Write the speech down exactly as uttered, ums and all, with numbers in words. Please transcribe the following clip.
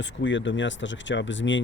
Wnioskuje do miasta, że chciałaby zmienić.